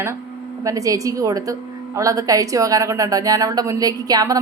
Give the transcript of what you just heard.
അപ്പം എന്റെ ചേച്ചിക്ക് കൊടുത്തു. അവളത് കഴിച്ചു പോകാനെ കൊണ്ടുണ്ടോ ഞാൻ അവളുടെ മുന്നിലേക്ക് ക്യാമറ.